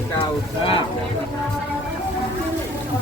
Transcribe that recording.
เก้า